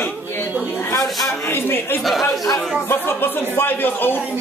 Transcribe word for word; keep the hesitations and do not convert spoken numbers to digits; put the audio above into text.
I, I, it's me, it's me, I, I, my son, my son's five years old.